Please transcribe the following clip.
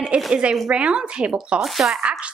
It is a round tablecloth, so I actually